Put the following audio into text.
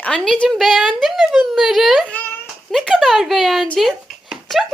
Anneciğim, beğendin mi bunları? Ne kadar beğendin? Çok.